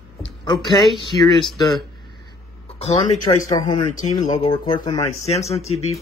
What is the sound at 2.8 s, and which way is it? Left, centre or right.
Speech, left.